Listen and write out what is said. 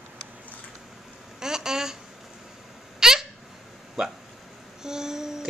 What?